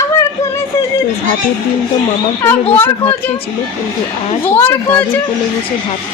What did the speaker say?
তো ভাতের দিন তো মামার কোলে বসে ভাত খেয়েছিল, কিন্তু আজ হচ্ছে দাদুর কোলে বসে ভাত।